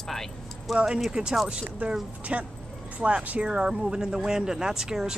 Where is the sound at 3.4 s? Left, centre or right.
Right.